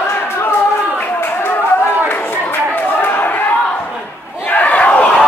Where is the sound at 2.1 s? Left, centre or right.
Left.